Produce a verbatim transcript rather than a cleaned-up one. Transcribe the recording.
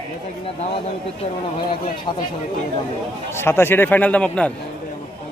বেচা কিনা দামাদামি করতে পারবো না ভাই, এক লাখ সাতাশ হাজার টাকা দাম। সাতাশ, এটাই ফাইনাল দাম আপনার?